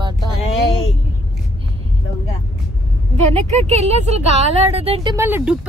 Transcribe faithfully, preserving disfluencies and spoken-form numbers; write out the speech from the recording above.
వెనకకి వెళ్ళి అసలు గాలాడదంటే మళ్ళీ డుప్ప.